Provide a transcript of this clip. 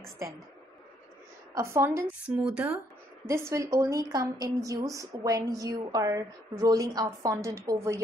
Extend. A fondant smoother. This will only come in use when you are rolling out fondant over